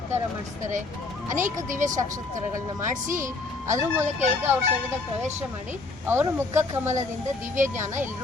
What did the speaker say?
ಮಾಡಿಸ್ತಾರೆ. ಅನೇಕ ದಿವ್ಯ ಸಾಕ್ಷಾತ್ಕಾರಗಳನ್ನ ಮಾಡಿಸಿ, ಅದ್ರ ಮೂಲಕ ಈಗ ಅವ್ರ ಶರೀರದಲ್ಲಿ ಪ್ರವೇಶ ಮಾಡಿ ಅವರ ಮುಖ ಕಮಲದಿಂದ ದಿವ್ಯ ಜ್ಞಾನ ಎಲ್ಲರೂ.